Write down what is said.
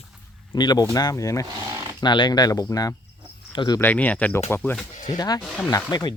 มีระบบน้ำเห็นไหม หน้าแรงได้ระบบน้ำ ก็คือแปลงนี้จะดกกว่าเพื่อนเสียดายน้ำหนักไม่ค่อย